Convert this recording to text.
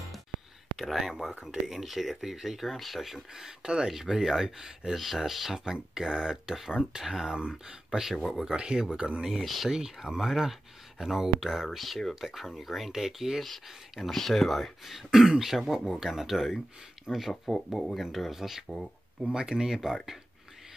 G'day and welcome to NZFPV Ground Station. Today's video is something different. Basically what we've got here, we've got an ESC, a motor, an old receiver back from your granddad years, and a servo. So what we're going to do is I thought what we're going to do is this, we'll make an airboat.